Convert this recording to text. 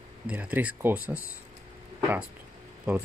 De las tres cosas, pasto.